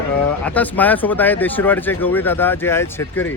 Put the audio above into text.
आताच माझ्यासोबत आहे देशीरवाडीचे गवळी दादा, जे आहेत शेतकरी.